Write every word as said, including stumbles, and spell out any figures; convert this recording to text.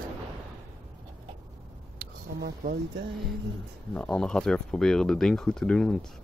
Gamma kwaliteit. Nou, Anne gaat weer even proberen de ding goed te doen, want